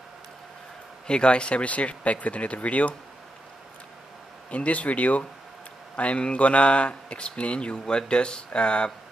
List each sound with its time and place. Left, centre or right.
1.0 s speech: left
4.5 s speech: left